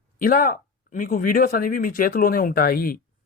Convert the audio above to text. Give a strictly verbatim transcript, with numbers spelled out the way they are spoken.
ఇలా మీకు వీడియోస్ అనేవి మీ చేతిలోనే ఉంటాయి.